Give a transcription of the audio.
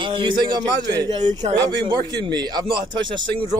You think I'm mad, mate? I've been working, mate. I've not touched a single drop.